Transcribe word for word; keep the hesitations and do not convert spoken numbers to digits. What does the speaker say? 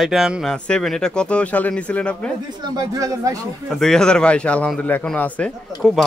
Titan seven, এটা কত সালে নিয়েছিলেন আপনি? দিয়েছিলাম ভাই দুই হাজার বাইশে। দুই হাজার বাইশ, আলহামদুলিল্লাহ এখনো আছে, খুব।